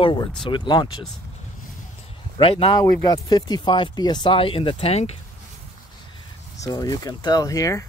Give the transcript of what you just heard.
Forward, so it launches. Right now we've got 55 PSI in the tank. So you can tell here.